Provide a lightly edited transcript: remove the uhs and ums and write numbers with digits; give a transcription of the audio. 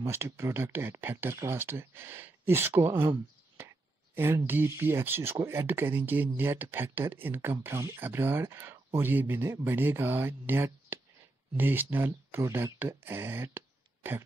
Domestic product at factor cost। इसको हम NDPFC इसको ऐड करेंगे net factor income from abroad और ये बनेगा net national product at factor।